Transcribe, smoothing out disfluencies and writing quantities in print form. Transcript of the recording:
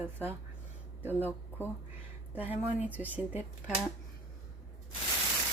또 넣고, 또 할머니 주신 대파.